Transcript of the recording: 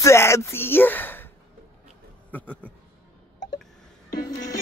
Daddy.